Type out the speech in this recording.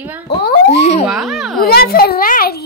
Oh, Wow. Una Ferrari.